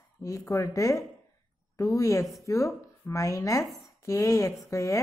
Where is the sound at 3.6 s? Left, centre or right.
Centre.